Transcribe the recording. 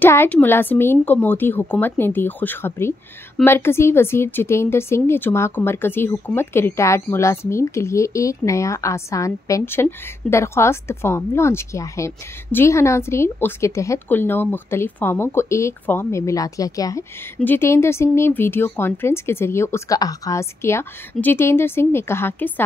Retired मुलाजमीन को मोदी हुकूमत ने दी खुशखबरी। मरकज़ी वज़ीर जितेंद्र सिंह ने जुमा को मरकज़ी हुकूमत के रिटायर्ड मुलाजमीन के लिए एक नया आसान पेंशन दरख्वास्त फॉर्म लॉन्च किया है। जी हाँ नाज़रीन, उसके तहत कुल 9 मुख्तलिफ फॉर्मों को एक फॉर्म में मिला दिया गया है। जितेंद्र सिंह ने वीडियो कॉन्फ्रेंस के जरिए उसका आगाज़ किया। जितेंद्र सिंह ने कहा कि